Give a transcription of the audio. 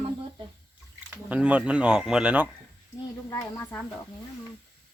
มันเบิดเลย มันหมดมันออกหมดแล้วเนาะ นี่ลุงได้เอามาสามดอกนี่นะ